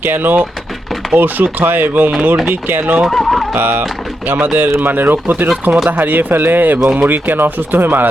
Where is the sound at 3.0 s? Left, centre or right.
Centre.